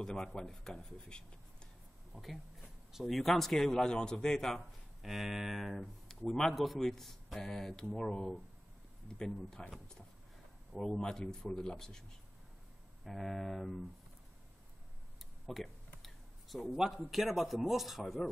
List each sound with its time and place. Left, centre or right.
0.0 s speech: centre
2.1 s speech: centre
5.0 s speech: centre
13.0 s speech: centre
15.4 s speech: centre
16.0 s a sound: centre
17.1 s speech: centre